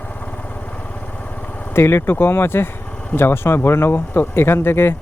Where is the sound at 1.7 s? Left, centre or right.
Left.